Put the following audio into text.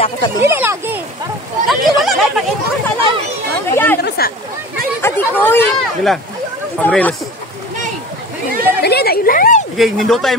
Ako sa Dili lagi. Lagi wala kay pag-intro sa lang. Intro sa. Adi koy. Dila. Pang reels. Dali na yulay. Sige, nindotay.